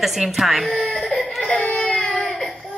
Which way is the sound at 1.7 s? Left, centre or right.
Left.